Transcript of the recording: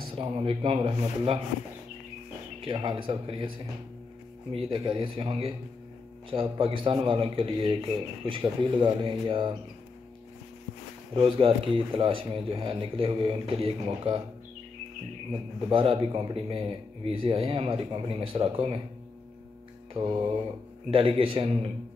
अस्सलाम वालेकुम रहमतुल्लाह। क्या हाल है, सब खैरियत से हैं? उम्मीद है खैरियत से होंगे। अच्छा, पाकिस्तान वालों के लिए एक खुशखबरी लगा लें या रोज़गार की तलाश में जो है निकले हुए उनके लिए एक मौका। दोबारा भी कंपनी में वीज़े आए हैं हमारी कंपनी में सराको में, तो डेलीगेशन।